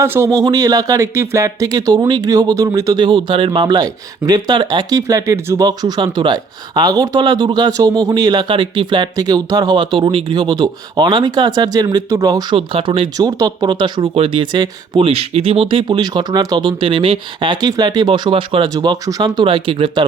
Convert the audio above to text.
চৌমুহনী এলাকার একটি ফ্ল্যাট থেকে তরুণী গৃহবধূর মৃতদেহ উদ্ধারের মামলায় গ্রেপ্তার একই ফ্ল্যাটের যুবক সুশান্ত রায়। আগরতলা দুর্গা চৌমুহনী এলাকার একটি ফ্ল্যাট থেকে উদ্ধার হওয়া তরুণী গৃহবধূ অনামিকা আচার্যের মৃত্যুর রহস্য উদ্ঘাটনে জোর তৎপরতা শুরু করে দিয়েছে পুলিশ। ইতিমধ্যেই পুলিশ ঘটনার তদন্তে নেমে একই ফ্ল্যাটে বসবাস করা যুবক সুশান্ত রায়কে গ্রেপ্তার।